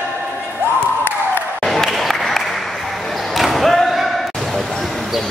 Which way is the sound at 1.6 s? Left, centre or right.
Centre.